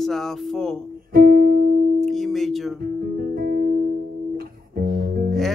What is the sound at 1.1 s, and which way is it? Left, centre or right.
Music, right.